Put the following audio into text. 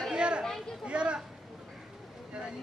Thank you.